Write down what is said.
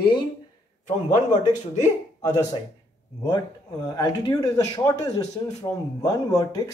From one vertex to the other side. Altitude is the shortest distance from one vertex.